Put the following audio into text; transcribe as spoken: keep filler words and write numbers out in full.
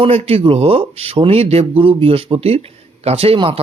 একটি গ্রহ শনি দেবগুরু বৃহস্পতির কাছেই মাথা।